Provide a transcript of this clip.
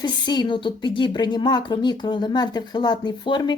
Професійно тут підібрані макро-мікроелементи в хелатній формі.